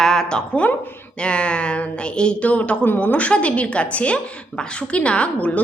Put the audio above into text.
তখন এই তো তখন মনসা দেবীর কাছে বাসুকী নাগ বলল।